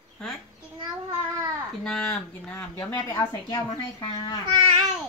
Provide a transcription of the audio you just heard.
ฮะ กินน้ำพ่อ กินน้ำกินน้ำเดี๋ยวแม่ไปเอาใส่แก้วมาให้ค่ะ ใช่